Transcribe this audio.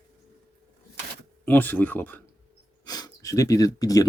Ось вихлоп. Сюди під'єднується.